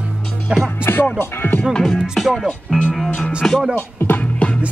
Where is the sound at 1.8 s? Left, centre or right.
Centre.